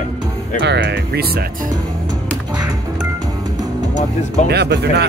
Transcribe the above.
All right, reset. I want this bonus. Yeah, but they're not.